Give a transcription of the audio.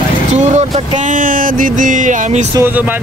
चुरोट त कहाँ दिदी, हामी सोझो।